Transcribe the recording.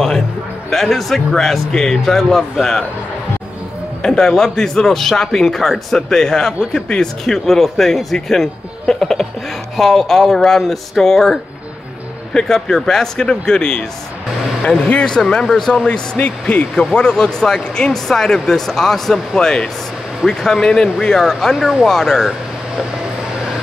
That is a grass gauge. I love that. And I love these little shopping carts that they have. Look at these cute little things you can haul all around the store. Pick up your basket of goodies. And here's a members only sneak peek of what it looks like inside of this awesome place. We come in and we are underwater.